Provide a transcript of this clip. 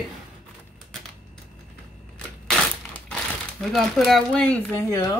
We're going to put our wings in here.